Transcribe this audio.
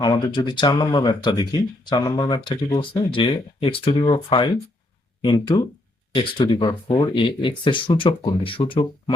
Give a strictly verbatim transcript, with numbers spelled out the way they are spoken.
আমাদের যদি চার নম্বর ম্যাথটা দেখি, চার নম্বর ম্যাথটা কি বলছে যে x to the power five into x to the power four, A x এর সূচক কোনটি? সূচক।